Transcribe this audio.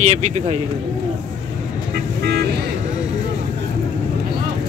ये भी दिखाइए।